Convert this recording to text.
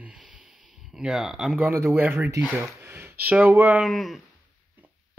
Yeah, I'm gonna do every detail. So.